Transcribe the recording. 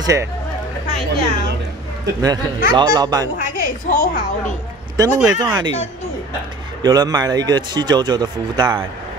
谢。看一下哦。那老板还可以抽好礼，登录可以抽好礼。有人买了一个799的福袋。